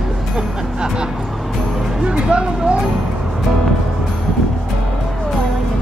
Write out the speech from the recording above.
You.